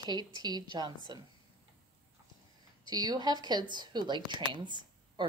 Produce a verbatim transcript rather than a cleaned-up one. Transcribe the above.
K T Johnson. Do you have kids who like trains or